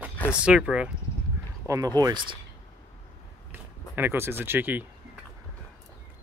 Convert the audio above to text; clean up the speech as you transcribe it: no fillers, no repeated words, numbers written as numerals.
The Supra on the hoist. And of course there's a cheeky.